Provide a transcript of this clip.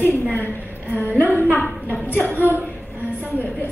Trình mà lông mọc nó cũng chậm hơn so với việc.